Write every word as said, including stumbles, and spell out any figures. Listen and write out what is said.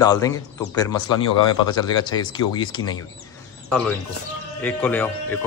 डाल देंगे तो फिर मसला नहीं होगा, हमें पता चल जाएगा अच्छा इसकी होगी इसकी नहीं होगी। चलो इनको एक को ले आओ, एक को।